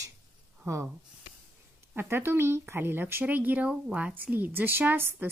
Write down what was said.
ह. आता तुम्ही खालील अक्षरे गिरव वाचली जशास.